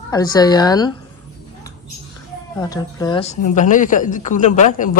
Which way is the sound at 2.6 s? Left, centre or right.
Centre.